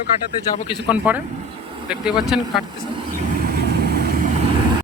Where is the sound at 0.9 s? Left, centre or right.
Centre.